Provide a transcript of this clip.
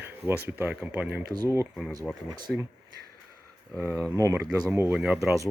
Вас вітає компанія МТЗОК, мене звати Максим. Номер для замовлення одразу.